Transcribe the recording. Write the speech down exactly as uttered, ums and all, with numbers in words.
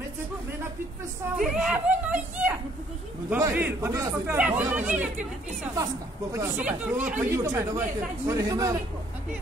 Ми це ми напідписали. Де воно є? Ну давайте, показуйте. Де воно є, яке підписали? Будь ласка, Показуйте. Копію чи давайте оригінал.